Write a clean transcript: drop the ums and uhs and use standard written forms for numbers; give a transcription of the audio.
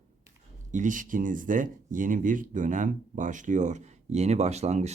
İlişkinizde yeni bir dönem başlıyor. Yeni başlangıç.